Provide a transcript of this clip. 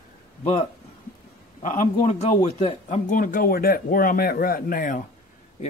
But I'm going to go with that. I'm going to go with that where I'm at right now. It